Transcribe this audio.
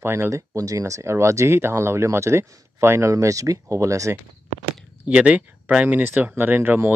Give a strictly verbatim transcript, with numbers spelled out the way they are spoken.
Final te punchi kena ase, aru aji hi tahan la hoile majo te final match bi hobole ase. Yate Prime Minister Narendra Modi.